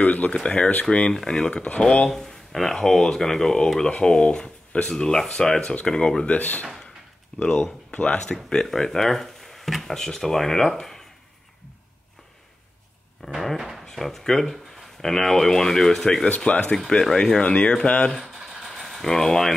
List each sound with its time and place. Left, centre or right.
0.0 s speech: left
6.3 s speech: left
8.5 s speech: centre
13.2 s a sound: centre
13.6 s drawer open or close: centre
13.8 s speech: centre
18.2 s mechanisms: centre
18.7 s a sound: centre